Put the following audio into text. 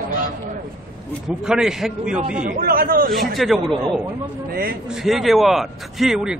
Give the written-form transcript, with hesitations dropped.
북한의 핵 위협이 실제적으로 세계와 특히 우리